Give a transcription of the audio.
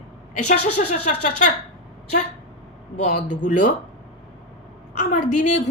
সর সর সর সর সর সর সর সর বদগুলো। আমার দিনে।